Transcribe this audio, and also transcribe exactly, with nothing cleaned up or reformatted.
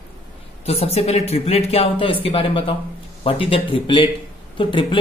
तो सबसे पहले ट्रिपलेट क्या होता है इसके बारे में बताओ। What is the triplet? तो ट्रिपलेट।